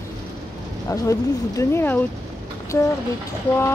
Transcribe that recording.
Alors, j'aurais voulu vous donner la hauteur des trois.